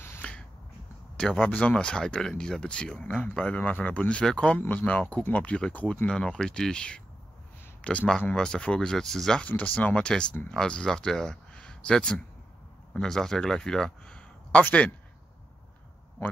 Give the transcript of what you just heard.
Der war besonders heikel in dieser Beziehung, ne? Weil wenn man von der Bundeswehr kommt, muss man auch gucken, ob die Rekruten dann auch richtig das machen, was der Vorgesetzte sagt, und das dann auch mal testen. Also sagt er, setzen. Und dann sagt er gleich wieder, aufstehen. Und